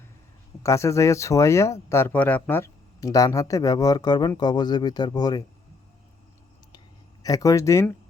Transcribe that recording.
কাছে যাইয়া ছোঁয়াইয়া তারপরে আপনার ডান হাতে ব্যবহার করবেন কবজের ভিতর ভরে। 21 দিন।